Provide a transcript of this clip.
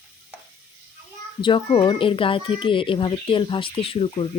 যখন এর গায়ে থেকে এভাবে তেল ভাসতে শুরু করবে।